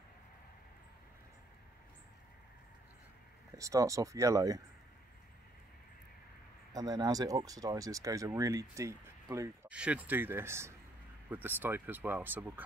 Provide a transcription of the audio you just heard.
It starts off yellow, and then as it oxidizes goes a really deep blue. Should do this with the stipe as well, so we'll